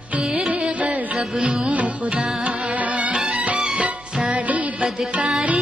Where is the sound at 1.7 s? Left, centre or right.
Right.